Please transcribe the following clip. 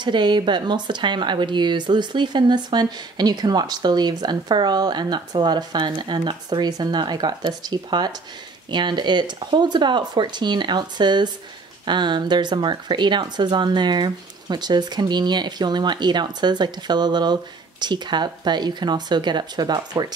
Today, but most of the time I would use loose leaf in this one, and you can watch the leaves unfurl, and that's a lot of fun, and that's the reason that I got this teapot. And it holds about 14 ounces. There's a mark for 8 ounces on there, which is convenient if you only want 8 ounces, like to fill a little teacup, but you can also get up to about 14.